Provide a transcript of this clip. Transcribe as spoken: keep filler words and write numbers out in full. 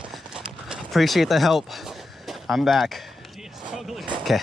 Appreciate the help. I'm back. Okay.